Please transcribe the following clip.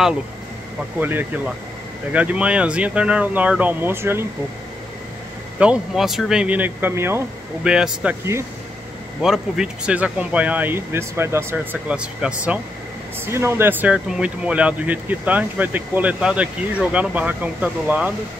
Ralo pra colher aquilo lá. Pegar de manhãzinha, tá na hora do almoço já limpou. Então, Moacir vem vindo aí com o caminhão. O BS tá aqui. Bora pro vídeo pra vocês acompanhar aí, ver se vai dar certo essa classificação. Se não der certo muito molhado do jeito que tá, a gente vai ter que coletar daqui, jogar no barracão que tá do lado.